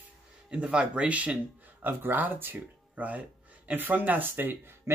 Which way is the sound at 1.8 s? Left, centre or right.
Right.